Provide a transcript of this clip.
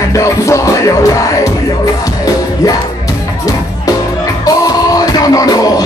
Up for your right. Yeah. Oh, no, no, no.